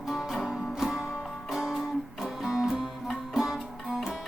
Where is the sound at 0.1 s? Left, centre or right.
Centre.